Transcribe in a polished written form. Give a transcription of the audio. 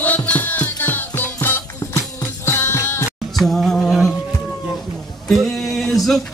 Mwana agomba kuvuzwa. Ejo.